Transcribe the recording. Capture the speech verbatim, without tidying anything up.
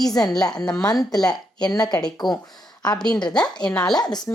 சீசனில், அந்த மந்தில் என்ன கிடைக்கும் அப்படின்றத என்னால் அந்த.